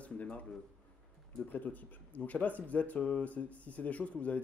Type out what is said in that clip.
Une démarche de prétotype. Donc je ne sais pas si vous êtes, si c'est des choses que vous avez